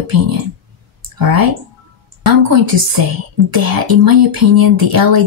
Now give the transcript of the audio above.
Opinion. All right? I'm going to say that, in my opinion, the LA